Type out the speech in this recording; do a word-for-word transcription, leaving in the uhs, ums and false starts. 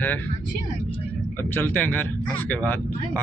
है। अब चलते हैं घर, उसके बाद।